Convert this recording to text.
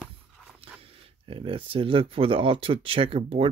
And that's it. Look for the auto checkerboard.